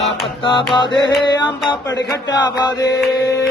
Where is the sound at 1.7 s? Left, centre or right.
Centre.